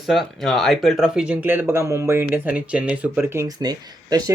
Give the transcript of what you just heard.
जसं IPL trophy जिंकलेलं बघा Mumbai Indians आणि चेन्नई सुपर किंग्सने, तसे.